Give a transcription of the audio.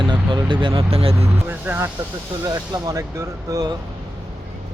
Already banner টাঙ্গাই দিয়ে দিয়েছে। হাঁটতে চলে আসলাম অনেক দূর। তো।